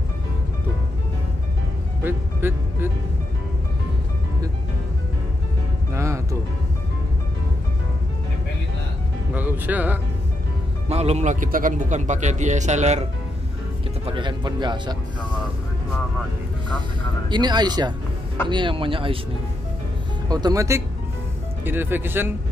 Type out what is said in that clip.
Tuh. Wait, wait, wait. Wait. Nah, tuh. Tempelin lah. Nggak bisa. Maklumlah kita kan bukan pakai DSLR. Kita pakai handphone biasa. Ini AIS ya. Ini yang namanya AIS nih. Automatic Identification.